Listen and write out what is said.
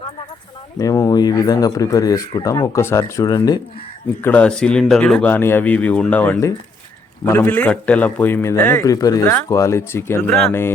మేము ఈ విధంగా ప్రిపేర్ చేసుకుంటాం. ఒక్కసారి చూడండి, ఇక్కడ సిలిండర్లు కానీ అవి ఇవి ఉండవండి. మనం కట్టెల పొయ్యి మీదనే ప్రిపేర్ చేసుకోవాలి చికెన్ కానీ.